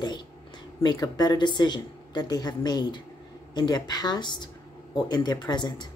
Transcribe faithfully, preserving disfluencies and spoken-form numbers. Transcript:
Make a better decision that they have made in their past or in their present.